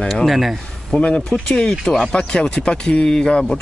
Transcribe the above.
네네. 보면은 48도 앞바퀴하고 뒷바퀴가 뭐.